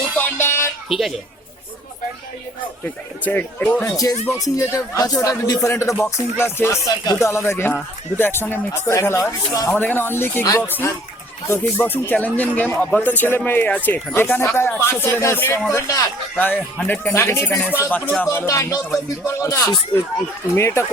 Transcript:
ঠিক আছে। ঠিক আছে। চেস বক্সিং যেটা আছে ওটা ডিফারেন্ট, ওটা boxing plus chess দুটো আলাদা গেম, দুটো একসঙ্গে মিক্স করে খেলা হয়। আমাদের এখানে only kick boxing, তো kick boxing challenging game. কত ছেলে মেয়ে আছে এখানে? এখানে প্রায় 100 ছেলে মেয়ে এসছে আমাদের, প্রায় 100 ক্যান্ডিডেট এখানে এসেছে, বাচ্চা বড় নিয়ে সবাই মিলে। মেয়েটা।